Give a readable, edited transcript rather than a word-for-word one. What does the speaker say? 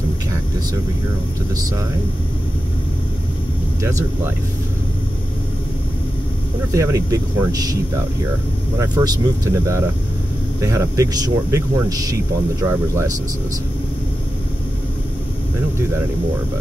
Some cactus over here off to the side. Desert life. I wonder if they have any bighorn sheep out here. When I first moved to Nevada, they had a bighorn sheep on the driver's licenses. They don't do that anymore, but.